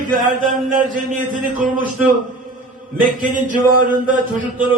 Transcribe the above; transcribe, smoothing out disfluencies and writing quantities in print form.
Erdemliler Cemiyeti'ni kurmuştu. Mekke'nin civarında çocukları